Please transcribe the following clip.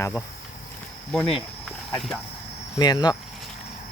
บ่ บ่แน่อาจจะ แม่นเนาะ